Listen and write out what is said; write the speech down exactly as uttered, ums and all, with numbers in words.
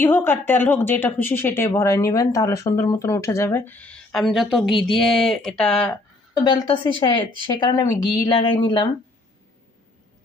হোক আর তেল হোক, যেটা খুশি সেটাই ভরাই নেবেন, তাহলে সুন্দর মতন উঠে যাবে। আমি যত ঘি দিয়ে এটা বেলতাছি সে কারণে আমি ঘি লাগাই নিলাম।